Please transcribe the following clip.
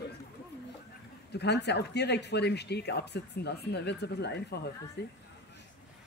Du kannst ja auch direkt vor dem Steg absitzen lassen, dann wird es ein bisschen einfacher für sie.